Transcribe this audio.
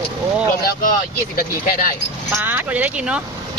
รวมแล้วก็ 20 นาทีแค่ได้ ป้ากว่าจะได้กินเนาะ